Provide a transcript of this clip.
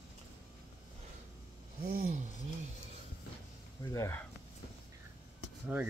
Right there. All right.